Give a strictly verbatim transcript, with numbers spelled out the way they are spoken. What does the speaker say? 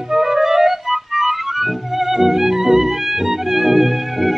(no speech)